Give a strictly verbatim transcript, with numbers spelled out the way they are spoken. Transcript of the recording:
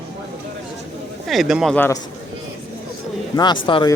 І йдемо зараз на старий.